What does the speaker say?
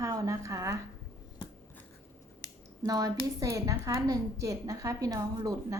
เข้านะคะ นอยพิเศษนะคะ17นะคะ พี่น้องหลุดนะ